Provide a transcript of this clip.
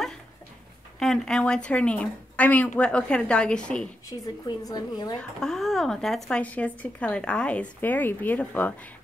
And what's her name? I mean, what kind of dog is she? She's a Queensland Heeler. Oh, that's why she has two colored eyes. Very beautiful.